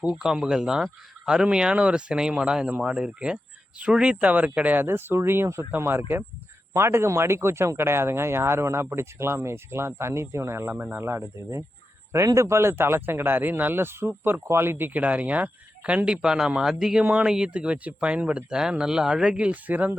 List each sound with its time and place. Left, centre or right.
0.0 s speech: centre
17.0 s speech: centre